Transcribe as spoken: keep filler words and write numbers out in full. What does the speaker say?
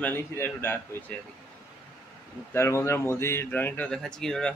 বানিয়েছি, একটু ডার্ক হয়েছে আর কি। তার বন্ধুরা, মোদির ড্রয়িংটা দেখাচ্ছি কি ওরা।